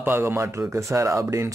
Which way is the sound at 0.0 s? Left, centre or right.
Right.